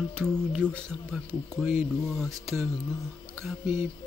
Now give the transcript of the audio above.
7 sampai pukul 2.30 kami.